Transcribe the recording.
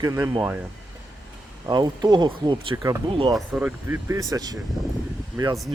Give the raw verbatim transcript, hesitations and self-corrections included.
Немає. А у того хлопчика була сорок дві тисячі. Я з